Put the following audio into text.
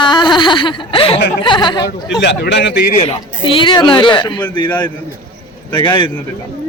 ഇല്ല, ഇവിടെ അങ്ങനെ തീരെയല്ല. തീരെയൊന്നുമില്ല. ഒരു വർഷം പോലും തീരാതിരുന്നില്ല, തികയാതിരുന്നിട്ടില്ല.